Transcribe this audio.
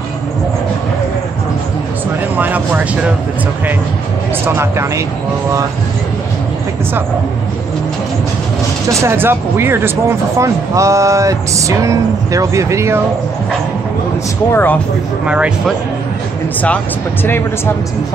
So I didn't line up where I should have. It's okay. Still knocked down 8. We'll pick this up. Just a heads up, we are just bowling for fun. Soon there will be a video with the score off my right foot in socks, but today we're just having some fun.